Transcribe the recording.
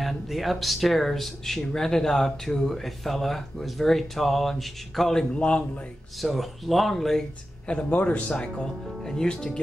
And the upstairs she rented out to a fella who was very tall, and she called him Longlegs. So Longlegs had a motorcycle and used to get